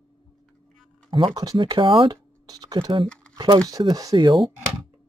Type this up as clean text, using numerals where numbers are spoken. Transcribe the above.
I'm not cutting the card, just cutting close to the seal.